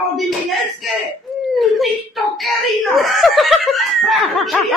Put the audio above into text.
O dimineske, tiktokerina.